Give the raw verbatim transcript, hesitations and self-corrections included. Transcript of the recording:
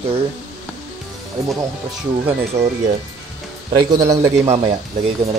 Kalimutan ko presyuhan eh, sorry ah. Try ko na lang lagay mamaya. Lagay ko na lang.